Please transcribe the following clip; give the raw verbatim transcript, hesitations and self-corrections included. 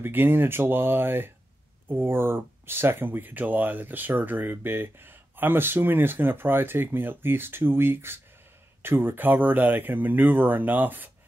Beginning of July or second week of July that the surgery would be. I'm assuming it's gonna probably take me at least two weeks to recover, that I can maneuver enough.